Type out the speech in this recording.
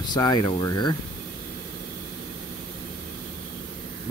Side over here.